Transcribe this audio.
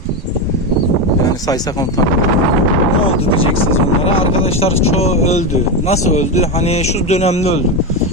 Yani saysak 10 tane. Ne oldu diyeceksiniz onlara. Arkadaşlar çoğu öldü. Nasıl öldü? Hani şu dönemde öldü.